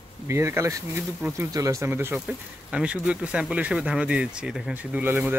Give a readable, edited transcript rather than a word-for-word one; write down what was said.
বিয়ের কালেকশন কিন্তু প্রচুর চলে আসছে আমাদের শপে। আমি শুধু একটু স্যাম্পল হিসেবে ধারণা দিয়ে দিচ্ছি। দেখেন সিঁদুর লালের মধ্যে।